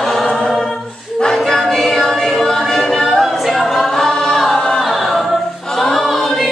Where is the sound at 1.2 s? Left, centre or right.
Centre.